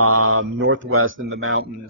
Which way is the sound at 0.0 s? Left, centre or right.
Right.